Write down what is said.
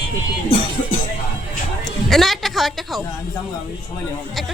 না, একটা খাও, একটা খাও। একটা।